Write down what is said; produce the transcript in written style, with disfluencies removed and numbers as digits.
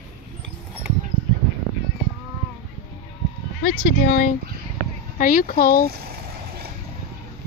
What you doing? Are you cold?